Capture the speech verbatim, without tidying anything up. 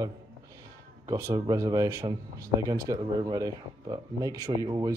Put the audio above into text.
I've got a reservation, so they're going to get the room ready. But make sure you always